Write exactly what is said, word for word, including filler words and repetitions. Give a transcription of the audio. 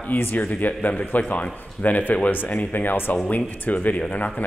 Easier to get them to click on than if it was anything else, a link to a video. They're not gonna